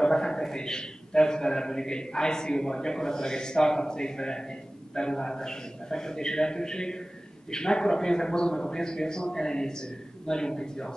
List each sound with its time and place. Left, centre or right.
0.0 s a man's voice: centre